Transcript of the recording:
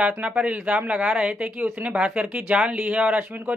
यातना पर इल्जाम लगा रहे थे कि उसने भास्कर की जान ली है और अश्विन को।